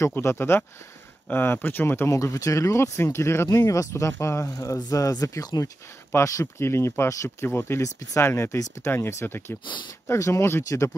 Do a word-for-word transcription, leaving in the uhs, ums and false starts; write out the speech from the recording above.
Куда-то, да. А, причем это могут быть или родственники, или родные вас туда по, за, запихнуть по ошибке или не по ошибке, вот, или специально это испытание все-таки. Также можете, допустим,